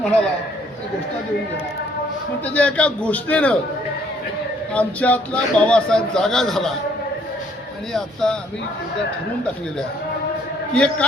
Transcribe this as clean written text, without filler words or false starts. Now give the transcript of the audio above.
म्हणाला, ते घोषणा देऊन गेला. मग त्याच्या एका घोषणेनं आमच्यातला बाबासाहेब जागा झाला आणि आता आम्ही एकदा ठरवून टाकलेलं आहे की हे काय.